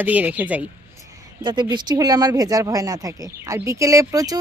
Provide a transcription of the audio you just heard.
দিয়ে রেখে যাই, যাতে বৃষ্টি হলে আমার ভেজার ভয় না থাকে। আর বিকেলে প্রচুর।